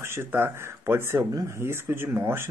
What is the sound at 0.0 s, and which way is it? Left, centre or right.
Speech, right.